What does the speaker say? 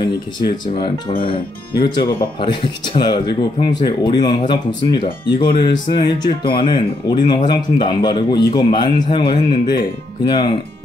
계시겠지만 저는 이것저것 막 바르기가 귀찮아가지고 평소에 올인원 화장품 씁니다. 이거를 쓰는 일주일 동안은 올인원 화장품도 안 바르고 이것만 사용을 했는데 그냥.